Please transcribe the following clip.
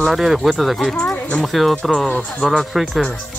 El área de juguetes de aquí. Hemos ido a otros Dollar Tree que